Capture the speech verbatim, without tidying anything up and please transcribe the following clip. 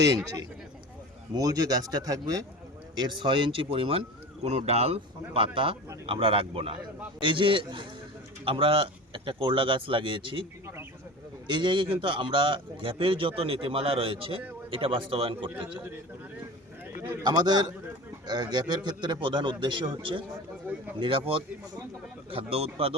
ইঞ্চি মূল যে গাছটা থাকবে এর ছয় ইঞ্চি পরিমাণ কোনো ডাল পাতা আমরা রাখবো না। এই যে আমরা একটা করলা গাছ লাগিয়েছি, এই জায়গায় কিন্তু আমরা গ্যাপের যত নীতিমালা রয়েছে এটা বাস্তবায়ন করতে চাই। আমাদের গ্যাপের ক্ষেত্রে প্রধান উদ্দেশ্য হচ্ছে নিরাপদ খাদ্য উৎপাদন।